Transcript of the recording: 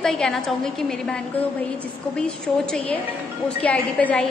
तो ये कहना चाहूँगी कि मेरी बहन को तो भाई जिसको भी शो चाहिए वो उसकी आईडी पे जाइए।